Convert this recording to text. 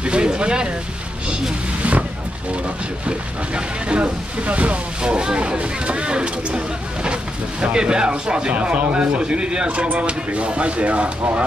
这个4、5、6、7、8，好好好，好。隔壁人刷者吼，咱做生意你爱刷我这边哦，歹势啊，吼。